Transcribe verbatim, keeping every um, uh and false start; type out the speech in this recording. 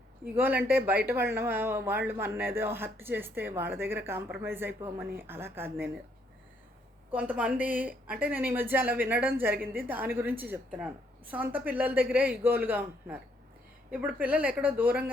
ఈగోలు అంటే బయట వాళ్ళ వాళ్ళు మన ఏదో హర్ట్ చేస్తే వాళ్ళ దగ్గర కాంప్రమైజ్ అయిపోమని అలా కాదు. నేను కొంతమంది అంటే నేను ఈ మధ్య అలా వినడం జరిగింది, దాని గురించి చెప్తున్నాను. సొంత పిల్లల దగ్గరే ఈగోలుగా ఉంటున్నారు. ఇప్పుడు పిల్లలు ఎక్కడో దూరంగా.